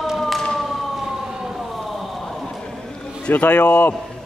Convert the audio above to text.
千代太陽。